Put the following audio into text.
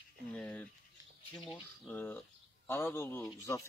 Timur Anadolu Zaferi.